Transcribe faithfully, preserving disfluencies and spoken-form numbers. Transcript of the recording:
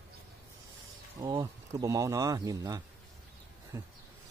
โอ้คือบ่เมาเนาะนิ่มเนาะ